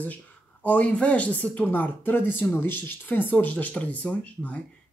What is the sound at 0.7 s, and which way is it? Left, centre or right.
Speech, left.